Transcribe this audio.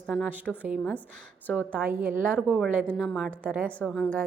ಅಷ್ಟು famous. So ತಾಯಿ ಎಲ್ಲರಿಗೂ ಒಳ್ಳೆಯದನ್ನು ಮಾಡ್ತಾರೆ. ಸೊ ಹಾಗಾಗಿ.